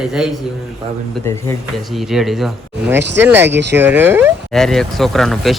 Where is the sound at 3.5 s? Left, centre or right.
Right.